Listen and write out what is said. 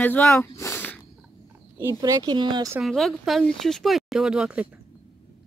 Me zvao i prekinuo sam vlog, pa ću spojiti ova dva klipa.